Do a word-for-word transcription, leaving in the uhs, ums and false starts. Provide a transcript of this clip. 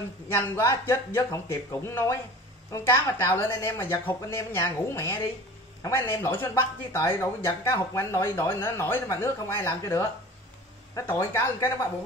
Nhanh quá chết vớt không kịp cũng nói. Con cá mà trào lên anh em mà giật hụt anh em ở nhà ngủ mẹ đi. Không phải anh em lội xuống bắt chứ tại rồi giật cá hụt mà anh đội đội nó nổi mà nước không ai làm cho được. Nó trội cá lên cái nó bắt buộc.